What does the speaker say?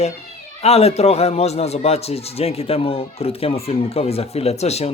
Ale trochę można zobaczyć dzięki temu krótkiemu filmikowi za chwilę, co się